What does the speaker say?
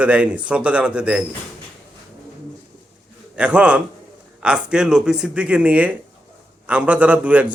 দেয়নি, শ্রদ্ধা জানাতে দেয়নি। এখন আজকে লফি সিদ্দিকীকে নিয়ে আমরা যারা দু একজন।